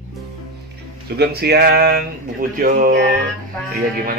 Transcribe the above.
Sugeng siang, Bu Pujo. Siang, Pak. Iya, gimana?